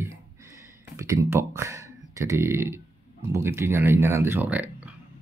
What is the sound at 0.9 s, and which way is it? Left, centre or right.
Speech, centre.